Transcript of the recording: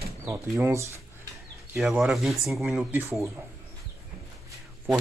Pronto, e agora 25 minutos de forno. Forno.